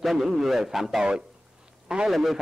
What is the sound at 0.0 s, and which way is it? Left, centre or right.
A man's voice, centre.